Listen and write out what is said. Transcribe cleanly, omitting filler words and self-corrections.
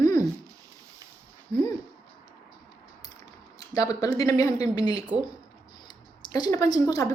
Dapat pala dinamihan ko yung binili ko. Kasi napansin ko, sabi